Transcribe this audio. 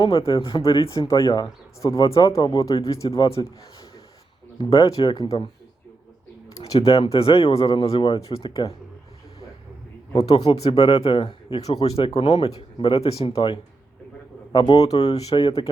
То беріть Сінтая 120 або той 220 Б, чи як він там, чи ДМТЗ його зараз називають, щось таке. Ото, хлопці, берете, якщо хочете економити, берете Сінтай. Або то ще є таке.